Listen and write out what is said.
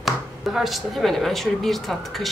Harçtan hemen hemen şöyle bir tatlı kaşığı.